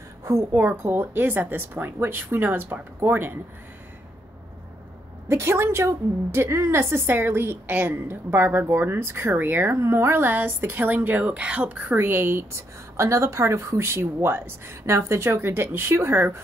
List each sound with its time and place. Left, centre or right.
0.2 s a woman's voice: right
5.3 s a woman's voice: right; by 11.8 s centre
11.9 s a woman's voice: right